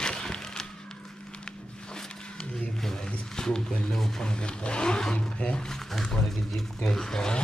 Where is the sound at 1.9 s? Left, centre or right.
Left.